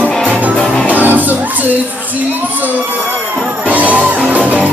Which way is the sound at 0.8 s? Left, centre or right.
Right.